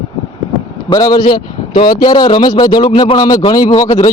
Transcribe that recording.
બરાબર છે. તો અત્યારે રમેશભાઈ ધડુકને પણ અમે ઘણી વખત.